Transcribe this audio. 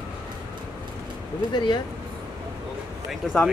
Sir ये। Sir सामने।